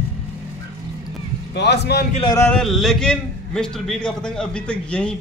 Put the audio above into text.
तो आसमान की लहरा रहा है, लेकिन मिस्टर बीट का पतंग अभी तक यहीं।